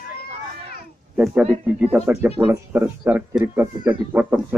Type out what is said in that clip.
Dan jadi tinggi datangnya bola secara kirim sudah dipotong.